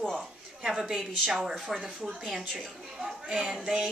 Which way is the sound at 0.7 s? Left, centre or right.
Centre.